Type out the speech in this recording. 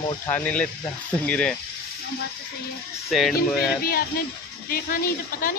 उठा नहीं लेते तो गिरे। हाँ, बात तो सही है। लेकिन फिर भी आपने देखा नहीं तो पता नहीं।